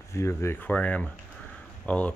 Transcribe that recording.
View of the aquarium all up.